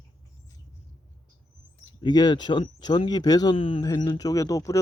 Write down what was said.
이게 전기 배선했는 쪽에도 뿌려.